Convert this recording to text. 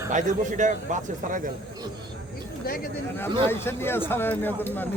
ভাইদের বসিটা বাসে ছাড়াই দেন।